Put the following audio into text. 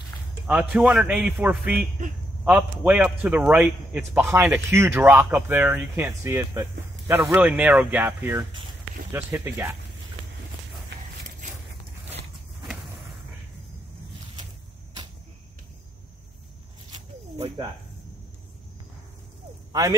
284 feet up, way up to the right. It's behind a huge rock up there. You can't see it, but got a really narrow gap here. Just hit the gap. Like that. I'm